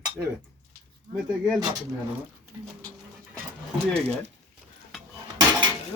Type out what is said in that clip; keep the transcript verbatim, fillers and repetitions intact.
Evet. Mete gel bakayım yanıma. Buraya gel.